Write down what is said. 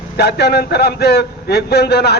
त्याच्यानंतर आमचे एक दोन जण.